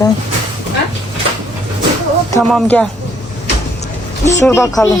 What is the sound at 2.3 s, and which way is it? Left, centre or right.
Speech, centre.